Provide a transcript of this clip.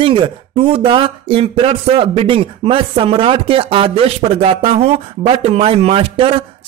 To the emperor's bidding, मैं सम्राट के आदेश पर गाता हूँ। But my master